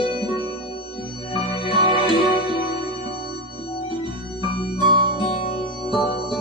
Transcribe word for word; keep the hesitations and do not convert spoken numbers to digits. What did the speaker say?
(no speech)